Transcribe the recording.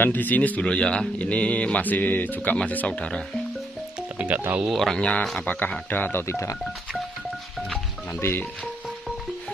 Dan di sini dulu ya, ini masih saudara. Tapi nggak tahu orangnya apakah ada atau tidak. Nanti.